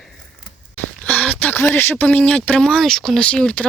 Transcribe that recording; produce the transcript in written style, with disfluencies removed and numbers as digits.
Так, вирішив поміняти приманочку на свій ультра.